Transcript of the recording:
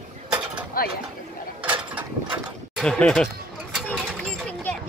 Oh yeah, it's better. See if you can get.